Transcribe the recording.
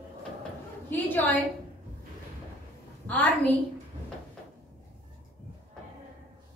He joined army.